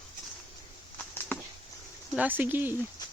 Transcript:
La, sige.